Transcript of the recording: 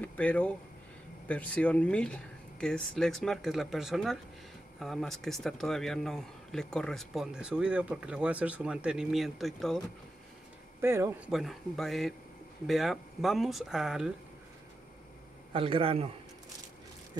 Pero versión 1000, que es Lexmark, que es la personal. Nada más que esta todavía no le corresponde su video porque le voy a hacer su mantenimiento y todo. Pero bueno, vamos al grano.